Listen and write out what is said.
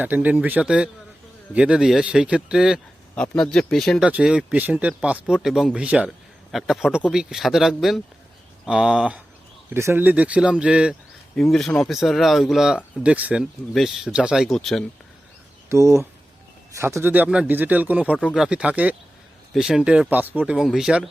Attendant ভিসাতে গেঁথে দিয়ে, সেই ক্ষেত্রে আপনার যে পেশেন্ট আছে ওই পেশেন্টের পাসপোর্ট এবং ভিসার একটা ফটোকপি সাথে রাখবেন। রিসেন্টলি দেখছিলাম যে ইমিগ্রেশন অফিসাররা ওইগুলা দেখছেন, বেশ যাচাই করছেন। তো সাথে যদি আপনার ডিজিটাল কোনো ফটোগ্রাফি থাকে পেশেন্টের পাসপোর্ট এবং ভিসার।